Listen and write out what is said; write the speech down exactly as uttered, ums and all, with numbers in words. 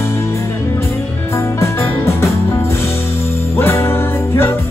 When I come.